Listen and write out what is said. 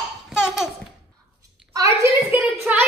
Arjun is gonna try.